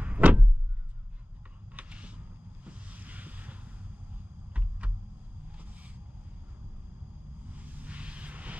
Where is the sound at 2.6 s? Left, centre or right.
Right.